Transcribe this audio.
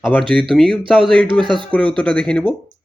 আবার যদি তুমি চাও যে ইউটিউবে সার্চ করে উত্তরটা দেখে নেবো।